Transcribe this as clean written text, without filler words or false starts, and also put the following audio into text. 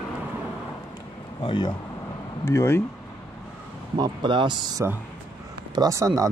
Aí, ó. Viu aí? Uma praça. Praça nada.